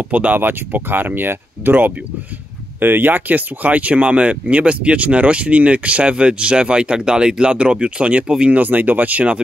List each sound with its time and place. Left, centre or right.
0.1 s speech: right
0.4 s speech: right